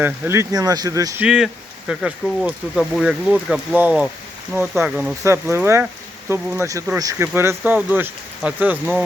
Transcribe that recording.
Літні наші дощі, какашковоз тут був як лодка, плавав. Ну отак воно, все пливе. То був наче трошечки перестав дощ, а це знову.